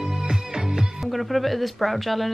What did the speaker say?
I'm going to put a bit of this brow gel in.